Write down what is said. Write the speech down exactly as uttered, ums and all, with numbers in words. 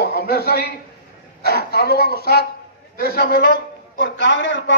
हमेशा ही तालुका को साथ देशा में लोग और कांग्रेस।